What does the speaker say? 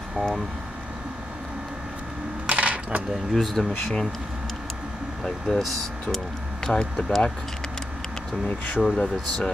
On, and then use the machine like this to tighten the back to make sure that it's